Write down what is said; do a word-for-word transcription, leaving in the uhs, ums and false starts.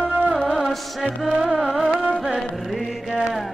Όπως εγώ δεν βρήκα.